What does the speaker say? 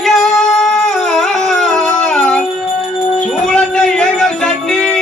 சூலத்தை ஏக சக்தி.